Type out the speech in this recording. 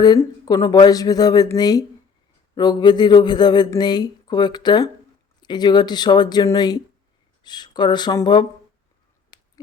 কোনো বয়স ভেদাভেদ নেই, রোগ ব্যাধিরও ভেদাভেদ নেই খুব একটা। এই যোগাটি সবার জন্যই করা সম্ভব।